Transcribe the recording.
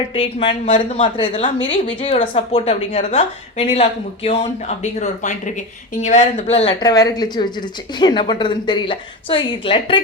Treatment, மருந்து மாத்திரை இதெல்லாம் மீறி விஜயோட சப்போர்ட் அப்படிங்கிறது தான் வெண்ணிலாவுக்கு முக்கியம் அப்படிங்கிற ஒரு பாயிண்ட் இருக்குது. இங்கே வேறு இந்த பிள்ளை லெட்டரை வேறு கிழிச்சு வச்சிருச்சு, என்ன பண்ணுறதுன்னு தெரியல. ஸோ இது லெட்டரை.